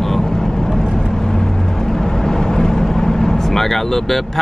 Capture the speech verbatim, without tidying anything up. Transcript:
Uh-oh. Somebody got a little bit of power.